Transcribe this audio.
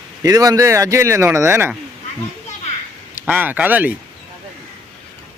இது வந்து அஜயிலேருந்து கொண்டது தானே? ஆ, கதலி.